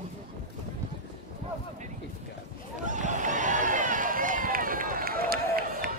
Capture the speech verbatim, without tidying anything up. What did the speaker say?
Che cazzo.